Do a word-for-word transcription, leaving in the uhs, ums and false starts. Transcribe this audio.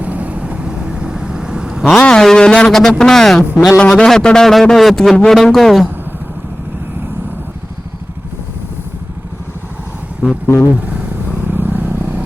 ఐదు వేలు వెనక తప్పున మెల్ల మొదలు వస్తాడు ఆడవాడు ఎత్తుకెళ్ళిపోవడం అనుకో. వస్తున్నాను.